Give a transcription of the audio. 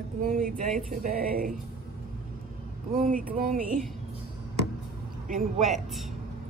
Gloomy day today. Gloomy, gloomy, and wet.